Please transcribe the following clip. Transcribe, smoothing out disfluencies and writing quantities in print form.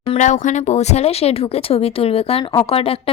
আমরা ওখানে পৌঁছালে সে ঢুকে ছবি তুলবে, কারণ অকওয়ার্ড একটা।